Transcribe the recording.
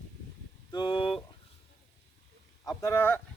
তো আপনারা